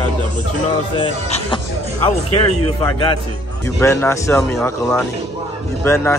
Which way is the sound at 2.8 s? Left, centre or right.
Centre.